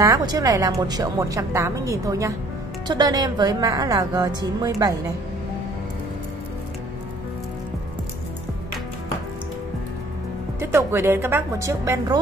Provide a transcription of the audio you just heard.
Giá của chiếc này là 1.180.000 thôi nha. Chốt đơn em với mã là G97 này. Tiếp tục gửi đến các bác một chiếc Benrus.